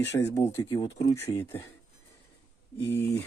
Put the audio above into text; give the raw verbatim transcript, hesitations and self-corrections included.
Шість болтиків відкручуєте і.